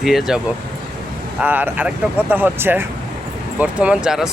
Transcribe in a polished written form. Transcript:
দিয়ে যাব। আর আরেকটা কথা হচ্ছে, বর্তমান যারা